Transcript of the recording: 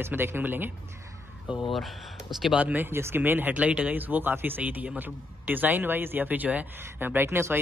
इसमें देखने को मिलेंगे। और उसके बाद में जिसकी मेन हेडलाइट है गाइस वो काफ़ी सही दी है, मतलब डिज़ाइन वाइज या फिर जो है ब्राइटनेस वाइज।